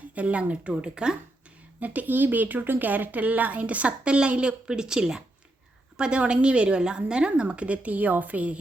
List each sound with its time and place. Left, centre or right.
0.1 s a woman's voice: right
1.8 s a woman's voice: right